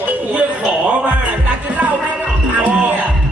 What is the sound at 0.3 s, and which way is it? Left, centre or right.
Music, right.